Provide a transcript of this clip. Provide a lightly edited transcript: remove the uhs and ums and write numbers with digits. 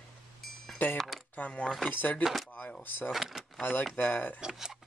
They have a lifetime warranty, so do the files, so I like that.